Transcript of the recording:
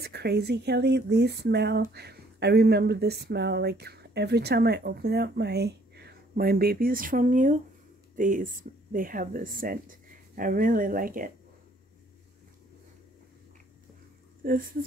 Crazy, Kelly. These smell, I remember this smell, like every time I open up my babies from you, they have this scent. I really like it. This is